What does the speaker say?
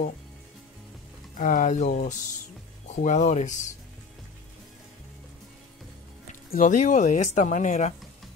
A los jugadores. Lo digo de esta manera.